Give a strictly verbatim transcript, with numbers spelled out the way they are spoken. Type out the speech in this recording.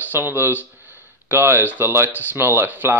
Some of those guys that like to smell like flowers.